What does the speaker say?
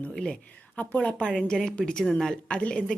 ഇല്ലേ? അപ്പോൾ ആ പഴഞ്ചനിൽ പിടിച്ചു നിന്നാൽ അതിൽ എന്തെങ്കിലും.